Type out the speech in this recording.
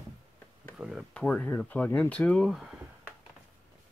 If I got a port here to plug into.